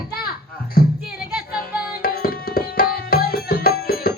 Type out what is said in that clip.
சீரக சம்பா. சோறு சமைச்சிருக்கேன்.